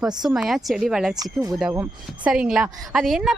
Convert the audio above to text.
பசுமையாக செடி வளர்ச்சிக்கு உதவும். சரிங்களா? அது என்ன